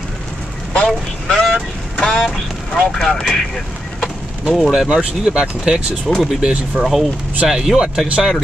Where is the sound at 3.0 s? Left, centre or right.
Centre.